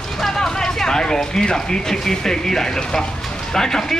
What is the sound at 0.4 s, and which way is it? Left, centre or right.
Speech, centre.